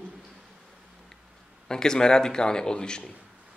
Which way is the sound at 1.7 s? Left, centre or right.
Centre.